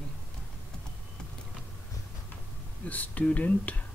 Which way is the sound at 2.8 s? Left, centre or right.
Left.